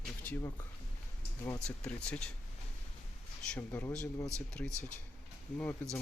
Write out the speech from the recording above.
Автівок 20-30. Ще в дорозі 20-30. Ну а під